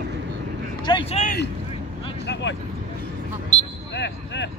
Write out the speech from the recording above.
JT! That way. There, there.